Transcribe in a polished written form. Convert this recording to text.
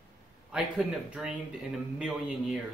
I couldn't have dreamed in a million years.